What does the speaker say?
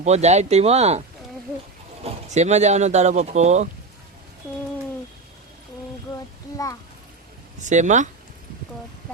પપ્પો જાય ટીમાં? શેમાં જવાનો તારો પપ્પો? ગોતલા. શેમાં? ગોતલા.